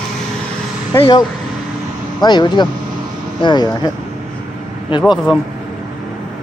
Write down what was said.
Here you go. Hey, where'd you go? There you are. Here. Here's both of them.